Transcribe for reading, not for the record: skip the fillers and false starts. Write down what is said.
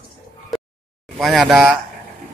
Rupanya ada.